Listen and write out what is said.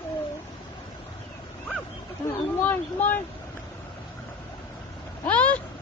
More, more. Ah!